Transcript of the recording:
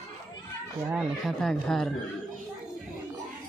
क्या लिखा था घर।